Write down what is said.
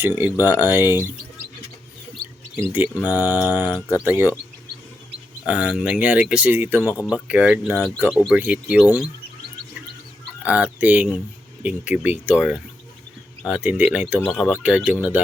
Yung iba ay hindi makatayo. Ang nangyari kasi dito mga kabakyard, nagka-overheat yung ating incubator. At hindi lang ito mga kabakyard yung